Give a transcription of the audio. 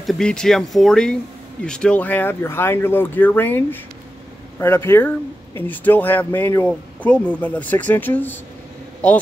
The BTM40, you still have your high and your low gear range right up here, and you still have manual quill movement of 6 inches.